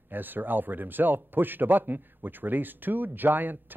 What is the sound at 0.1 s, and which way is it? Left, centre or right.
Speech, right.